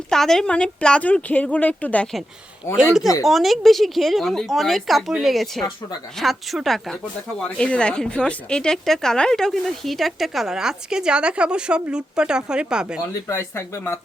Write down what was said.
তাদের মানে প্লাজোর ঘেরগুলো একটু দেখেন, এগুলোতে অনেক বেশি ঘের এবং অনেক কাপড় লেগেছে। 700 টাকা, হ্যাঁ। 700 টাকা। এরপর দেখাবো আরেকটা এই যে দেখেন ভিউয়ার্স, এটা একটা কালার, এটাও কিন্তু হিট একটা কালার। আজকে যা দেখাবো সব লুটপাট অফারে পাবেন। অনলি প্রাইস থাকবে মাত্র।